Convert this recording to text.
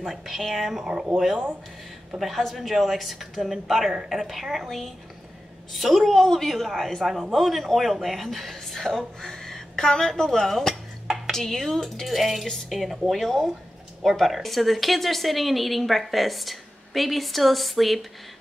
Like Pam or oil, but my husband Joe likes to cook them in butter, and apparently so do all of you guys. I'm alone in oil land. So comment below, do you do eggs in oil or butter? So the kids are sitting and eating breakfast. Baby's still asleep.